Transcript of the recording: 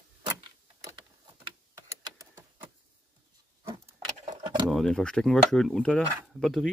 So, den verstecken wir schön unter der Batterie.